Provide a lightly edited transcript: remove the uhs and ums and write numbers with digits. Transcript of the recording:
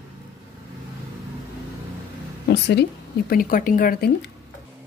यसरी यो पनि कटिङ गरिदिने।